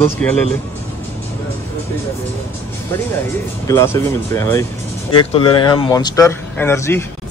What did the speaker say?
10 की ले ले। बड़ी ना है। गिलासे भी मिलते हैं भाई। एक तो ले रहे हैं हम मॉन्स्टर एनर्जी।